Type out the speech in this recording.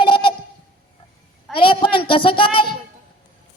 वेळेत. अरे पण कसं काय?